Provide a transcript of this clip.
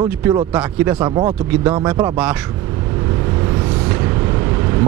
De pilotar aqui dessa moto, o guidão é mais para baixo.